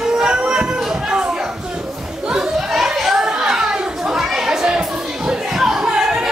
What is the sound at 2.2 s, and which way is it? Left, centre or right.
Children playing, centre.